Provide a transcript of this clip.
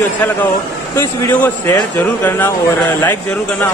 अच्छा लगा हो तो इस वीडियो को शेयर जरूर करना और लाइक जरूर करना।